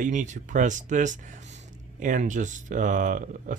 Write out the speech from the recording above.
You need to press this and just a